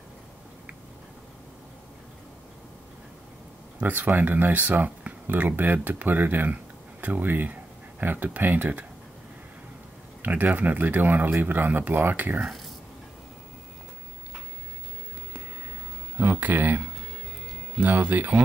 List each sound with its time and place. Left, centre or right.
3.8 s speech: right
10.2 s speech: right
16.3 s speech: right